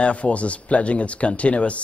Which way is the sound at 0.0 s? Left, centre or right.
Left.